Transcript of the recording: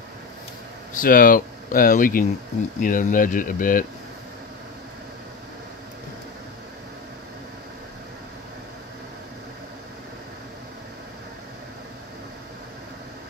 So we can, you know, nudge it a bit.